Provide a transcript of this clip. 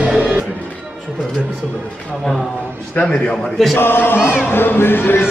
Şu tarafta bir soru. Tamam. İstemedi ama.